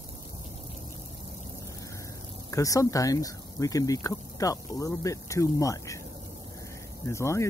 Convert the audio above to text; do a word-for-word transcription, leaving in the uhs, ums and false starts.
'Cause sometimes we can be cooked up a little bit too much. And as long as